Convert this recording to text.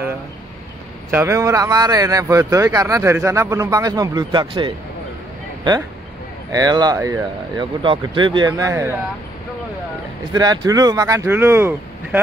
Jamnya murak mare nek bodoi karena dari sana penumpang wis membludak sih. Heh? Elok ya. Ya kutha gede piye neh ya. Istirahat dulu, makan dulu.